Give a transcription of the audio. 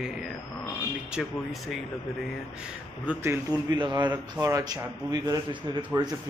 हाँ नीचे को ही सही लग रहे हैं। अब तो तेल तूल भी लगा रखा और आज शैम्पू भी करे तो इसके थोड़े से।